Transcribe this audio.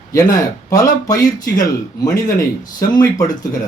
என பல பயிற்சிகள் மனிதனை செம்மைப்படுத்துகிறது.